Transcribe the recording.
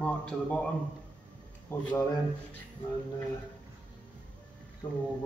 Mark to the bottom, plug that in, and then come over.